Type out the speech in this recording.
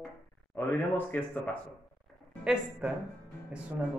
Olvidemos que esto pasó. Esta es una